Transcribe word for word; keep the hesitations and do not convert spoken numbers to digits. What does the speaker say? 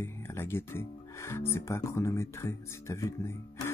À la gaieté, c'est pas chronométré, c'est à vue de nez.